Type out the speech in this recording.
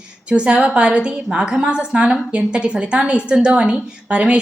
చూసావా పార్వతి, మాఘమాస స్నానం ఎంతటి ఫలితాన్ని ఇస్తుందో అని.